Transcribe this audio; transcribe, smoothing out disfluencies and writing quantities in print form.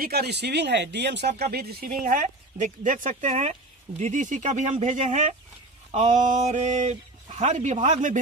का रिसीविंग है, डीएम साहब का भी रिसीविंग है, देख सकते हैं। डीडीसी का भी हम भेजे हैं और हर विभाग में।